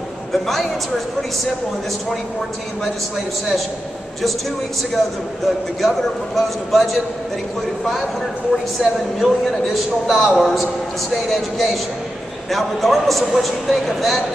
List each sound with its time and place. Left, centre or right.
0.3 s a man's voice: centre
5.8 s a man's voice: centre
8.8 s a man's voice: centre